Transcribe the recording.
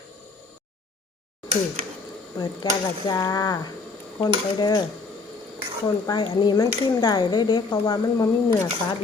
นี่เปิดแก๊สละจ้า คนไปเด้อ คนไป อันนี้มันชิมได้เลยเด้ เพราะว่ามันบ่มีเนื้อสัตว์